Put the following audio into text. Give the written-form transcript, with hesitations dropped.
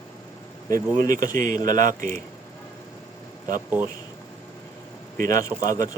May bumili kasi yung lalaki. Tapos pinasok agad sa